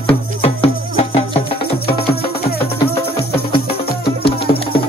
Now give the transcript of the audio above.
(no speech)